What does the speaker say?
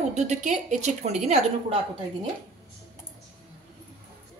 ಉದ್ದುದ್ದಕ್ಕೆ ಹೆಚ್ಚಿಟ್ಕೊಂಡಿದ್ದೀನಿ, ಅದನ್ನು ಕೂಡ ಹಾಕೋತಾ ಇದ್ದೀನಿ.